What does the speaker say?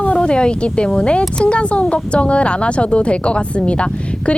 으로 되어 있기 때문에 층간소음 걱정을 안 하셔도 될 것 같습니다.